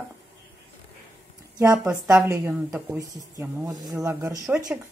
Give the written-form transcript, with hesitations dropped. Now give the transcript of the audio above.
Я поставлю ее на такую систему. Вот взяла горшочек.